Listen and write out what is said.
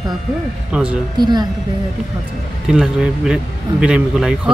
भएको। हजुर। 3 लाख रुपियाँ जति खर्च भयो। 3 लाख रुपियाँ बिरामीको लागि।